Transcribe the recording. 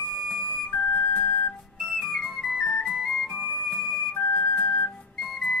(no speech)